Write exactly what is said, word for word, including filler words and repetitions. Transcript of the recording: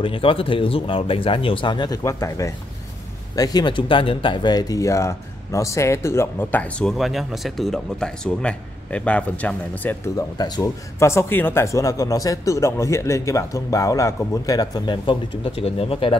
Đấy nhé, các bác cứ thấy ứng dụng nào đánh giá nhiều sao nhất thì các bác tải về. Đấy, khi mà chúng ta nhấn tải về thì uh, nó sẽ tự động nó tải xuống các bác nhé, nó sẽ tự động nó tải xuống này. Đấy, ba phần trăm này nó sẽ tự động nó tải xuống. Và sau khi nó tải xuống là nó sẽ tự động nó hiện lên cái bảng thông báo là có muốn cài đặt phần mềm không, thì chúng ta chỉ cần nhấn vào cài đặt.